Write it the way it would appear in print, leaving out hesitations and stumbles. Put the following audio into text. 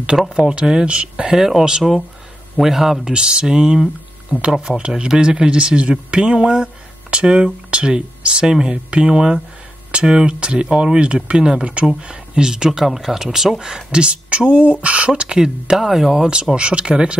Drop voltage. Here also we have the same drop voltage. Basically this is the P1, 2, 3. Same here, P1, 2, 3. Always the pin number 2 is the common cathode. So these two Schottky diodes or Schottky.